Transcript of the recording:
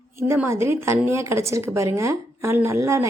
இந்த மாதிரி தண்ணியாக கிடச்சிருக்கு பாருங்கள். நான் நல்லா.